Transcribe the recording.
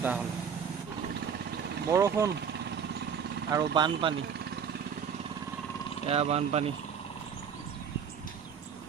হ'ল বৰষুণ আৰু বানপানী, এয়া বানপানী।